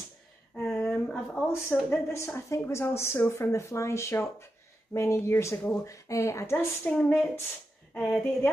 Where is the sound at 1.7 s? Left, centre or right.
Left.